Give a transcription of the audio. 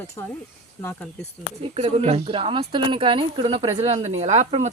అని నాకు అనిపిస్తుంది. ఇక్కడ ఉన్న గ్రామస్తులను కానీ ఇక్కడ ఉన్న ప్రజలందరినీ ఎలా అప్రమత్తం